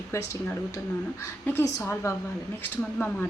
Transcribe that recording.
Requesting అడుగుతున్నాను, నాకు ఇది సాల్వ్ అవ్వాలి. నెక్స్ట్ మంత్ మా.